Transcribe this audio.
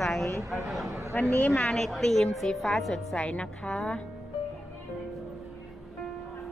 วันนี้มาในธีมสีฟ้าสดใสนะคะ